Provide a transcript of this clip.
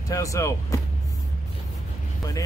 Tau soo.